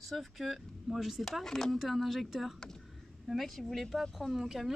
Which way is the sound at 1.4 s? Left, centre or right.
Centre.